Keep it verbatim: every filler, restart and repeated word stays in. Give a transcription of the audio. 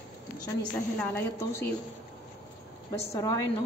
عشان يسهل عليا التوصيل، بس راعي ان.